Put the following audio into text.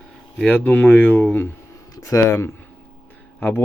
Я думаю, це або.